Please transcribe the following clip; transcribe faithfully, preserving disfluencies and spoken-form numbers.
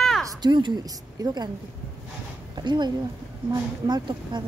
조용 조용. 이렇게 안 돼. 이리 와, 이리 와. 말, 말똑.